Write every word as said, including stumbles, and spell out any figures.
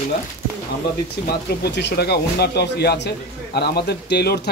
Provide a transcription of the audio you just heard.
আমরা দিচ্ছি মাত্র পঁচিশশো টাকা। ওড়না টপস ইয়ে আছে, আর আমাদের টেলর।